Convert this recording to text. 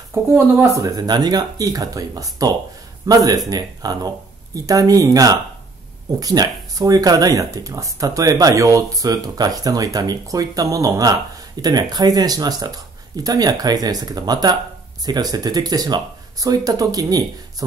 ここを伸ばすとですね、何がいいかと言いますと、まずですね、痛みが起きない、そういう体になっていきます。例えば、腰痛とか膝の痛み、こういったものが、痛みが改善しましたと。痛みは改善したけど、また生活して出てきてしまう。そういった時に、そ